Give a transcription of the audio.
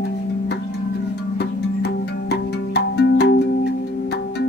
(no speech)